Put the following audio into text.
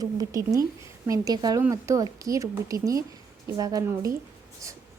ರುಬ್ಬಿಟ್ಟಿದ್ನಿ. ಮೆಂತ್ಯಕಾಳು ಮತ್ತು ಅಕ್ಕಿ ರುಬ್ಬಿಟ್ಟಿದ್ನಿ. ಇವಾಗ ನೋಡಿ.